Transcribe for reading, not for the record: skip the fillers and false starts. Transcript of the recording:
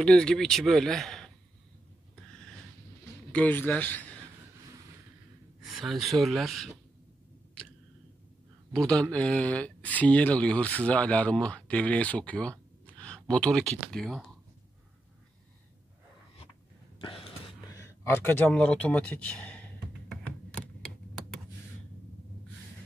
Gördüğünüz gibi içi böyle. Gözler, sensörler. Buradan sinyal alıyor, hırsıza alarmı devreye sokuyor. Motoru kilitliyor. Arka camlar otomatik.